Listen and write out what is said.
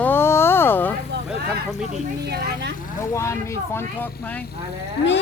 Welcome committee. มีอะไรนะ เมื่อวานมีฝนตกไหม มี